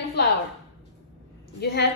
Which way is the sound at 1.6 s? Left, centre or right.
Left.